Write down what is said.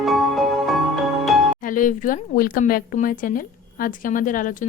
Hello everyone, welcome back to my channel. আজকে আমাদের আলোচনা।